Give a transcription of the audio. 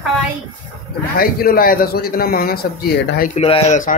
Khowai. 2.5 kilo लाया था, सोच इतना महंगा सब्जी है, 2.5 किलो लाया था।